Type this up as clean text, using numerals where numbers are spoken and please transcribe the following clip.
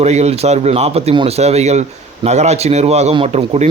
துறைகள் சார்பில் 43 சேவைகள், நகராட்சி நிர்வாகம் மற்றும் குடி.